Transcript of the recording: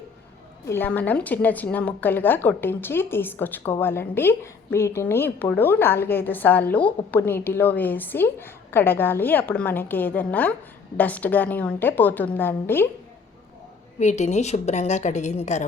ఇలా మనం చిన్న చిన్న ముక్కలుగా కొట్టించి తీసుకొచ్చుకోవాలండి. వీటిని ఇప్పుడు 4-5 సార్లు ఉప్పు నీటిలో వేసి కడగాలి. అప్పుడు మనకి ఏదన్నా డస్ట్ కానీ ఉంటే పోతుందండి. వీటిని శుభ్రంగా కడిగిన తర్వాత.